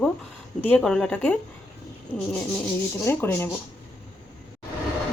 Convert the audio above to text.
দিয়ে করলাটাকে করে নেব।